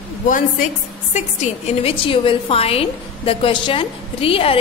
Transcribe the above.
1616, in which you will find the question rearrange.